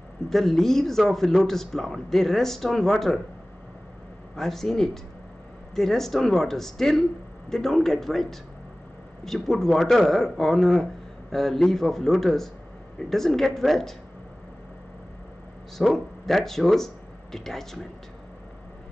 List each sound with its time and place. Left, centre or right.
0.3 s speech: centre
4.4 s speech: centre
15.8 s speech: centre